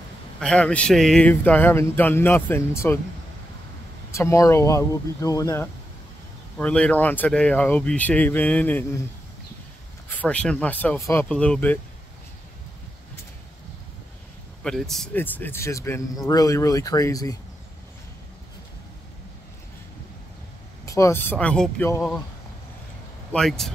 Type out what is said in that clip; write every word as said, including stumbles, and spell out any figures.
I haven't shaved. I haven't done nothing. So tomorrow I will be doing that. Or later on today I will be shaving and freshening myself up a little bit. But it's, it's, it's just been really, really crazy. Plus, I hope y'all liked